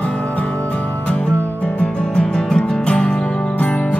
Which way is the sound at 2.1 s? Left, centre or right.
Centre.